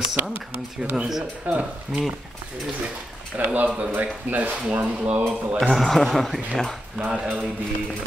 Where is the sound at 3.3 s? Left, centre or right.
Right.